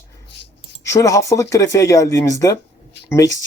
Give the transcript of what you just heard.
Şöyle haftalık grafiğe geldiğimizde MEXC.